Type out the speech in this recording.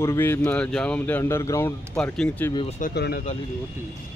पूर्वी ज्यामध्ये अंडरग्राऊंड पार्किंगची व्यवस्था करण्यात आलेली होती.